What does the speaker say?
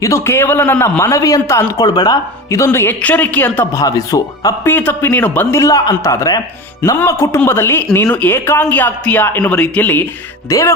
ಇದು ಕೇವಲ ನನ್ನ ಮನವಿ ಅಂತ ಅಂದ್ಕೊಳ್ಬೇಡ, ಇದೊಂದು ಎಚ್ಚರಿಕೆ ಅಂತ ಭಾವಿಸು. ಅಪ್ಪಿ ತಪ್ಪಿ ನೀನು ಬಂದಿಲ್ಲ ಅಂತಾದ್ರೆ ನಮ್ಮ ಕುಟುಂಬದಲ್ಲಿ ನೀನು ಏಕಾಂಗಿ ಆಗ್ತೀಯಾ ಎನ್ನುವ ರೀತಿಯಲ್ಲಿ.